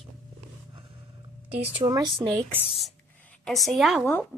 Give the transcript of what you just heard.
These two are my snakes. And so yeah, well,